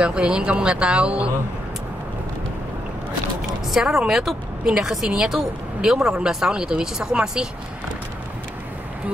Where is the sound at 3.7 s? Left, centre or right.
Centre.